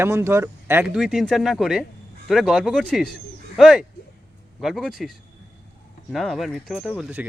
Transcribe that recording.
যেমন ধর 1 2 3 4 না করে তোরা গল্প করছিস, ওই গল্প করছিস না, আবার মিথ্যে কথা বলতে শিখে।